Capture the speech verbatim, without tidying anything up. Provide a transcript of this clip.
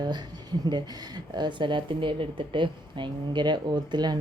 എന്റെ സലാത്തിന്റെ എടുത്തിട്ട് ഭയങ്കര ഓത്തിലാണ്.